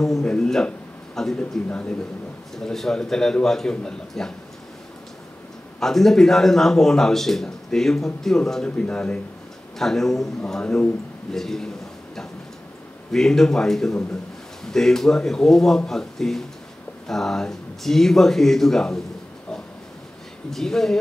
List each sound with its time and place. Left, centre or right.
0.0 s a man's voice: centre
2.5 s a man's voice: centre
5.8 s speech: centre
13.1 s speech: centre
20.4 s speech: centre